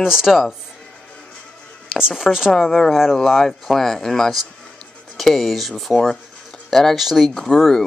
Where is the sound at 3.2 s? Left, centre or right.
Centre.